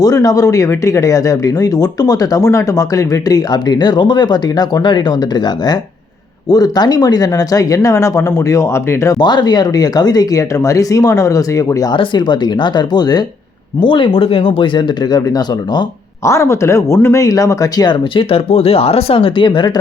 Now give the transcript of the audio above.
ஒரு நபருடைய வெற்றி கிடையாது அப்படின்னு, இது ஒட்டுமொத்த தமிழ்நாட்டு மக்களின் வெற்றி அப்படின்னு ரொம்பவே பார்த்தீங்கன்னா கொண்டாடிட்டு வந்துட்டு இருக்காங்க. ஒரு தனி மனிதன் நினைச்சா என்ன வேணா பண்ண முடியும் அப்படின்ற பாரதியாருடைய கவிதைக்கு ஏற்ற மாதிரி சீமான் அவர்கள் செய்யக்கூடிய அரசியல் பார்த்தீங்கன்னா தற்போது மூளை முடுக்க எங்கும் போய் சேர்ந்துட்டு இருக்கு அப்படின்னு தான் சொல்லணும். ஆரம்பத்தில் ஒன்றுமே இல்லாமல் கட்சி ஆரம்பித்து தற்போது அரசாங்கத்தையே மிரட்டுற